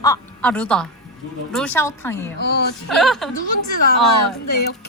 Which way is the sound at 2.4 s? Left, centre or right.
Left.